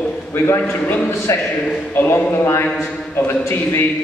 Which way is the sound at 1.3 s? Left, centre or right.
Left.